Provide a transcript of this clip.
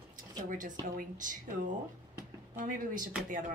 So we're just going to, well, maybe we should put the other one.